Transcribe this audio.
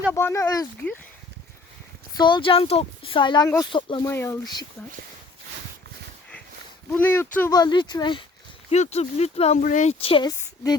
De bana özgü. Solucan salyangoz toplamaya alışıklar. Bunu YouTube'a lütfen, YouTube lütfen burayı kes.